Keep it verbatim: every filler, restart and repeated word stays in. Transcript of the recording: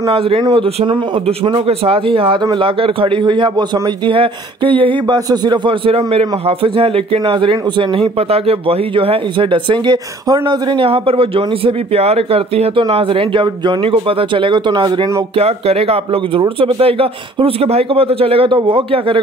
नाजरीन वो दुश्मन दुश्मनों के साथ ही हाथ मिलाकर खड़ी हुई है। वो समझती है कि यही बस सिर्फ और सिर्फ मेरे मुहाफिज हैं, लेकिन नाजरीन उसे नहीं पता कि वही जो है इसे डसेंगे। और नाजरीन यहाँ पर वो जोनी से भी प्यार करती है। तो नाजरीन जब जोनी को पता चलेगा तो नाजरीन वो क्या करेगा आप लोग ज़रूर से बताइएगा, और उसके भाई को पता चलेगा तो वो क्या करेगा।